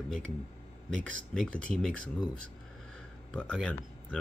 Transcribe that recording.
Make the team make some moves. But again,